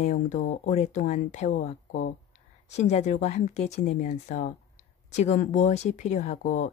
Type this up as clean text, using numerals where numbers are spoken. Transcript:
내용도 오랫동안 배워왔고 신자들과 함께 지내면서 지금 무엇이 필요하고